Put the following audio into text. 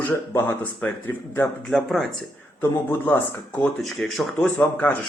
Багато спектрів для праці. Тому, будь ласка, котички, якщо хтось вам каже,